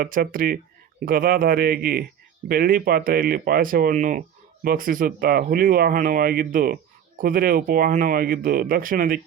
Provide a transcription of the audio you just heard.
ಛತ್ರಿ ಗದಾಧಾರಿಯಾಗಿ ಬೆಳ್ಳಿ ಪಾತ್ರೆಯಲ್ಲಿ ಪಾಯಸವನ್ನು ಭಕ್ಷಿಸುತ್ತಾ ಹುಲಿ ವಾಹನವಾಗಿದ್ದು, ಕುದುರೆ ಉಪವಾಹನವಾಗಿದ್ದು, ದಕ್ಷಿಣ.